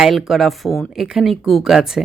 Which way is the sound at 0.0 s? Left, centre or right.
Centre.